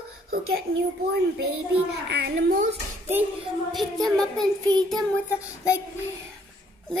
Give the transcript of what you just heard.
Who get newborn baby animals, they pick them up and feed them with a like.